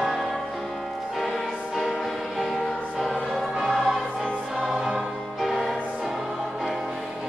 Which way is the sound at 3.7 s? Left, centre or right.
Centre.